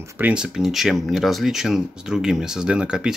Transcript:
В принципе, ничем не различен с другими SSD-накопителями.